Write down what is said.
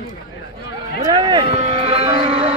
Buraya.